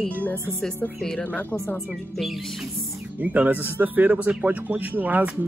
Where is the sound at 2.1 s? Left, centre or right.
Centre.